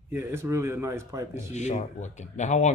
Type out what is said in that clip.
Yeah, it's really a nice pipe. It's unique. Sharp looking. Now, how long